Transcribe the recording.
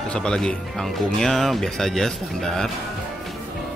Terus apa lagi? Kangkungnya biasa aja, standar.